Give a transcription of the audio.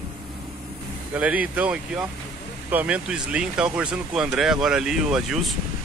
Galerinha, então aqui, ó, equipamento Slim, tava conversando com o André agora ali, o Adilson.